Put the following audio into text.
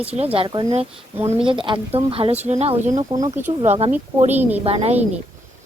ছিল, যার কারণে মন মেজাজ একদম ভালো ছিল না, ওই জন্য কোনো কিছু ব্লগ আমি করিনি, বানাইনি।